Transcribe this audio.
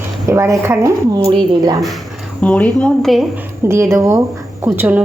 এবার এখানে মুড়ি দিলাম। মুড়ির মধ্যে দিয়ে দেবো কুচনো।